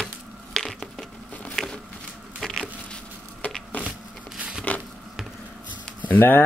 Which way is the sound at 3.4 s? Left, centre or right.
Left.